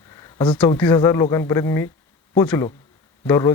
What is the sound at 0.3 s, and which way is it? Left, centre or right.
Speech, centre.